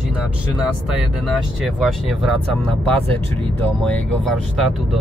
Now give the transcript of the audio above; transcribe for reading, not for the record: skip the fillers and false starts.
Godzina 13:11, właśnie wracam na bazę, czyli do mojego warsztatu, do